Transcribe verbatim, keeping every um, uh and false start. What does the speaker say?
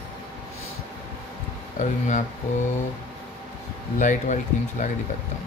अभी मैं आपको लाइट वाली थीम चला के दिखाता हूँ।